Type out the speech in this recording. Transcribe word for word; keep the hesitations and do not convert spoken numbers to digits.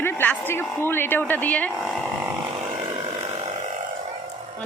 প্লাস্টিকের ফুল এটা ওটা দিয়ে।